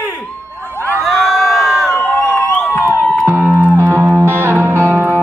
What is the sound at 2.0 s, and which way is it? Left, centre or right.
Crowd, left.